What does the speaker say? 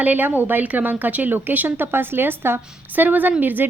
आलेल्या मोबाईल क्रमांकाचे लोकेशन तपासले असता सर्वजण मिरजे.